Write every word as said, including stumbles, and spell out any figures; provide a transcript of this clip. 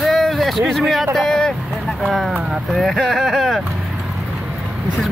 Excuse me, ate. Ah, ate. This is